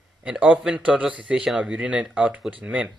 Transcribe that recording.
and often total cessation of urinary output in men.